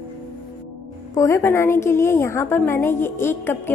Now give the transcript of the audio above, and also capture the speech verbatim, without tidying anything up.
पोहे बनाने के लिए यहाँ पर मैंने ये एक कप के